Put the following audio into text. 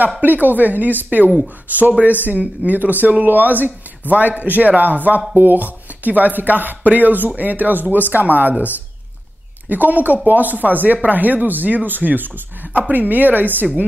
Aplica o verniz PU sobre esse nitrocelulose, vai gerar vapor que vai ficar preso entre as duas camadas. E como que eu posso fazer para reduzir os riscos? A primeira e segunda